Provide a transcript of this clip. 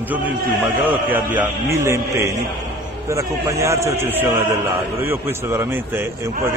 Un giorno in più, malgrado che abbia mille impegni, per accompagnarci all'accensione dell'albero. Io questo veramente è un qualcosa.